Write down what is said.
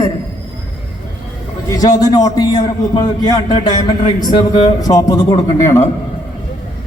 അപ്പൊ ജീജോ അത് നോട്ട് ചെയ്യുക, അവരെ കൂപ്പൺ വെക്കുക. എന്നിട്ട് ഡയമണ്ട് റിങ്സ് നമുക്ക് ഷോപ്പിൽ നിന്ന് കൊടുക്കേണ്ടതാണ്.